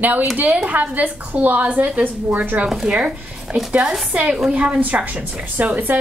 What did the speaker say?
Now we did have this closet, this wardrobe here. It does say we have instructions here. So it says